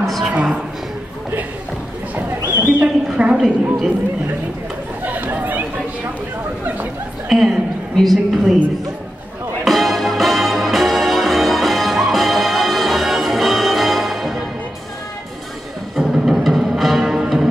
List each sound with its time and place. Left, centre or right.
0.0 s a sound: centre
2.6 s speech: centre
3.3 s a woman's voice: centre
5.0 s chatter: right
7.2 s a sound: centre
9.7 s music: centre
16.0 s music: centre